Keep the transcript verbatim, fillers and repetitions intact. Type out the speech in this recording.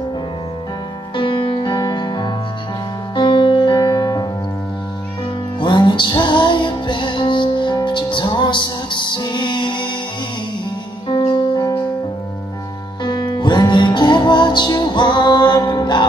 When you try your best, but you don't succeed. When you get what you want, but not